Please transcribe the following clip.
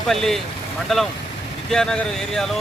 పల్లి మండలం విద్యానగర్ ఏరియాలో.